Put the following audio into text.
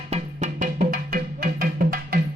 (no speech)